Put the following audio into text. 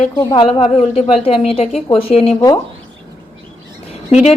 খুব ভালোভাবে উল্টে পাল্টে আমি এটাকে কষিয়ে নেব। ভিডিও।